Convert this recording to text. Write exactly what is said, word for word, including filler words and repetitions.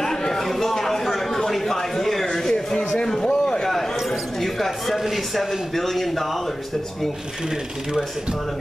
If you look at over twenty-five years, If he's employed. You've got, you've got seventy-seven billion dollars that's being contributed to the U S economy.